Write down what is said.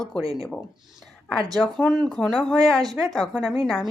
করে নেব। আর যখন ঘন হয়ে আসবে তখন আমি নামিয়ে।